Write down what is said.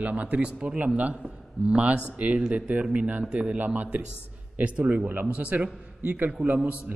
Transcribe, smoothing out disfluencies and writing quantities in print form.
La matriz por lambda más el determinante de la matriz. Esto lo igualamos a 0 y calculamos.